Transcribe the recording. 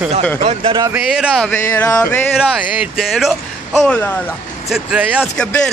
Quando era vera, vera, vera, intero, oh là là, se trăiască bere.